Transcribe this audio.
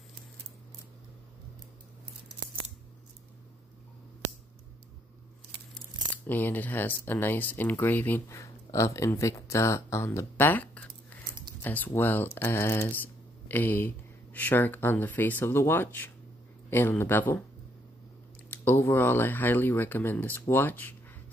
And it has a nice engraving of Invicta on the back, as well as a shark on the face of the watch and on the bezel. Overall, I highly recommend this watch.